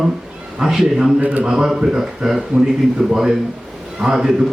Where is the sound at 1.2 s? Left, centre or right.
Right.